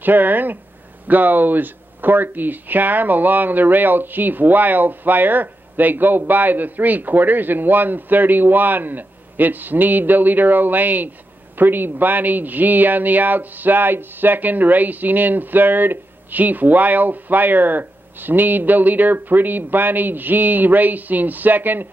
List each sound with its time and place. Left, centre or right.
0.0 s a man's voice: right